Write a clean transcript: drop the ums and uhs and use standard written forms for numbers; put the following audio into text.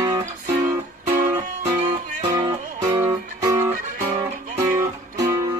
Llorando de amor, regando con llanto.